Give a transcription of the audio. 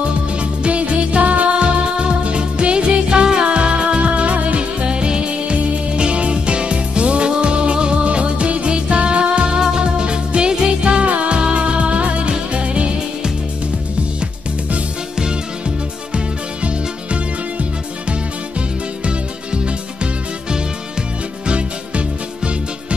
जय जयकार, जय जयकार करे। ओ जय जयकार, जय जयकार करे।